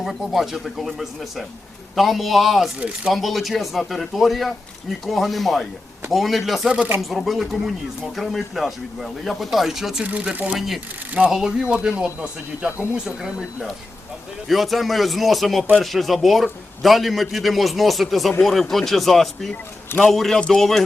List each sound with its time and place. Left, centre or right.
0.0 s speech: centre
10.1 s speech: centre
10.5 s speech: centre
14.4 s speech: centre